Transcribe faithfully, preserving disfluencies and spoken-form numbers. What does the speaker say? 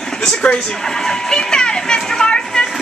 This is crazy. Keep at it, Mister Marston.